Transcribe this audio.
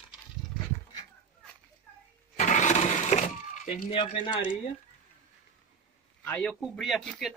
Terminei a alvenaria. Aí eu cobri aqui porque